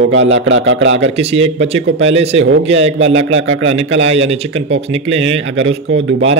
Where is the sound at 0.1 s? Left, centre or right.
Right.